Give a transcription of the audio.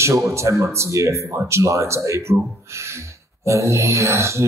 Short of 10 months a year from like July to April. And yeah,